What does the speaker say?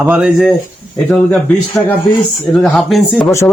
আবার এই যে এটা হলো 20 টাকা পিস, এটা হলো হাফ ইঞ্চি। আবার সবাই।